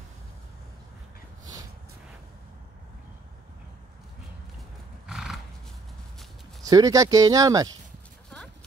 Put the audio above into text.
Szürike, kényelmes?